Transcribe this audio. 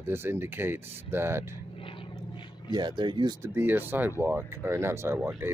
This indicates that, yeah, there used to be a sidewalk, or not sidewalk, a